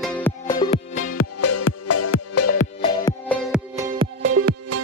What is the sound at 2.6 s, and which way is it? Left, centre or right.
Music, centre.